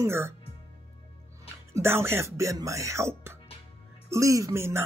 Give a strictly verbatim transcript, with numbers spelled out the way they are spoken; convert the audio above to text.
Thou hast been my help. Leave me not.